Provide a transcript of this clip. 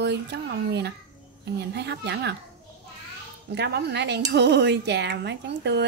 Trắng bông gì nè, bạn nhìn thấy hấp dẫn không? Cá bóng nó đen thui chà má trắng tươi.